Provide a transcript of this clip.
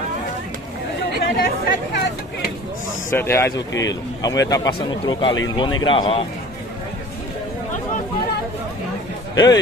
R$ 7 o quilo. R$ 7 o quilo. A mulher tá passando o troco ali, não vou nem gravar. Ei!